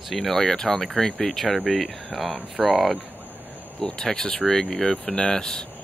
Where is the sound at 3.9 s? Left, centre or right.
Centre.